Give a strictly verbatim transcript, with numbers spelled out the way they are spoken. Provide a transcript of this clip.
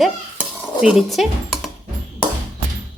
പിടിച്ച്.